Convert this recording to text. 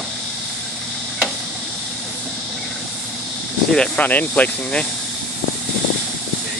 See that front end flexing there?